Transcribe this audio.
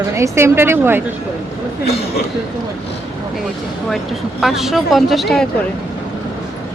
এই সেমটারই হোয়াইট। এই যে হোয়াইটটা 550 টাকা করে।